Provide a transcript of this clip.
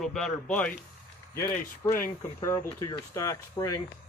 Better bite, get a spring comparable to your stock spring.